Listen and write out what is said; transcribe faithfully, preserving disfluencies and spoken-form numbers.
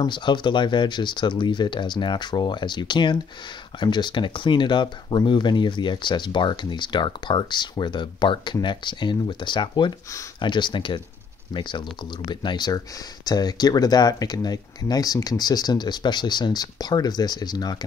Of the live edge is to leave it as natural as you can. I'm just gonna clean it up, remove any of the excess bark in these dark parts where the bark connects in with the sapwood. I just think it makes it look a little bit nicer to get rid of that, make it ni- nice and consistent, especially since part of this is not gonna